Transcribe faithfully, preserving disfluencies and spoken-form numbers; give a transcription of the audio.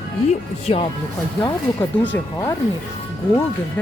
І яблука. Яблука дуже гарні, голден.